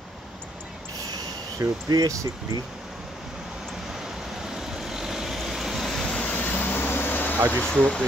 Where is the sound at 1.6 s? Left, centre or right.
Right.